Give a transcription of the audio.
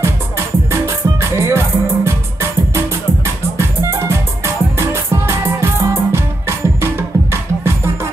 أيوه.